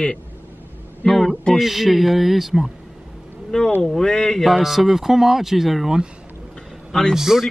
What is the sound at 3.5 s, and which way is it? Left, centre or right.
Speech, centre.